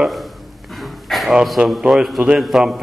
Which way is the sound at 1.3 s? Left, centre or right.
Centre.